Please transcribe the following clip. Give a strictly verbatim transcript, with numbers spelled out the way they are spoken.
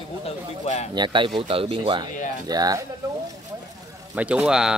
Vũ Tự Biên Hòa. Nhạc Tây Vũ Tự Biên Hòa. Dạ. Mấy chú.